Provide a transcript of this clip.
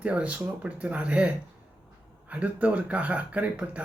அவரை சுகப்படுத்தினாரே. அடுத்தவருக்காக அக்கறைப்பட்ட.